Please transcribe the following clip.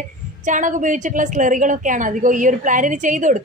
ചാണകം ഉപയോഗിച്ചിട്ടുള്ള സ്ലറികളൊക്കെയാണ് അധികം ഈ ഒരു പ്ലാന്റിന് ചെയ്തു കൊടുക്കുന്നത്.